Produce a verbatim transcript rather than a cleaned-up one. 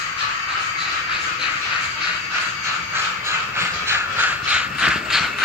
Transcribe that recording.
(no speech)